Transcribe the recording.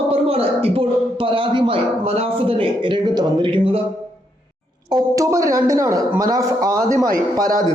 അപ്പുറമാണ് ഇപ്പോൾ പരാതിയുമായി മനാഫ് തന്നെ രംഗത്ത് വന്നിരിക്കുന്നത്. ഒക്ടോബർ 2-നാണ് മനാഫ് ആദ്യമായി പരാതി.